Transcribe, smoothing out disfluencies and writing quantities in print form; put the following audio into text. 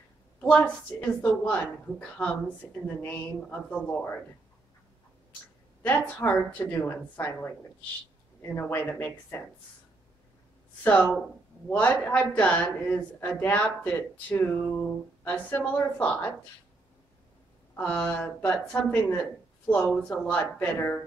Blessed is the one who comes in the name of the Lord. That's hard to do in sign language in a way that makes sense. So what I've done is adapt it to a similar thought, but something that flows a lot better.